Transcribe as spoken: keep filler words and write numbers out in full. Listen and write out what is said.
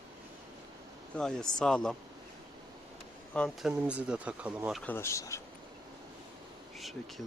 Gayet sağlam. Antenimizi de takalım arkadaşlar. Şu şekilde.